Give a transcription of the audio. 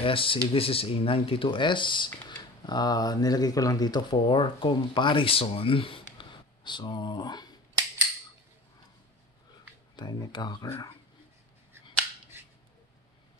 S. This is a 92S. Nilagay ko lang dito for comparison. So, Tiny Cocker.